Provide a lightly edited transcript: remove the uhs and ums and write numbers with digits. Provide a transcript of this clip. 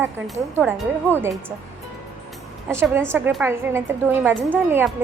झाकण ठेवून थोडा वेळ होऊ द्यायचं. अशा पद्धतीने सगळे पालटल्यानंतर दोन्ही बाजून झाले आपले.